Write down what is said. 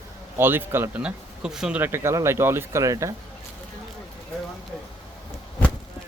Olive কালারটা না, খুব সুন্দর একটা colour, light olive colour এটা।